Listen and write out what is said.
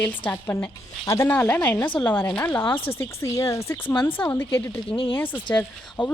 Start பண்ணேன். அதனால் நான் என்ன சொல்ல வரேன்னா, லாஸ்ட் 6 மந்த்ஸாக வந்து கேட்டுட்ருக்கீங்க, ஏன் சிஸ்டர் அவ்வளோ